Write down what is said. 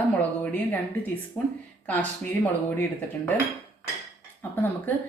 മുളക് പൊടിയും 2 ടീസ്പൂൺ കാശ്മീരി മുളക് പൊടി എടുത്തിട്ടുണ്ട്. അപ്പോൾ നമുക്ക്